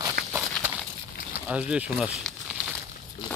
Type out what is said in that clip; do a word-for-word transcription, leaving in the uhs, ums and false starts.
А здесь у нас.